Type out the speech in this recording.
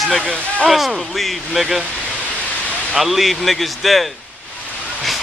Nigga. Best believe, nigga. I leave niggas dead.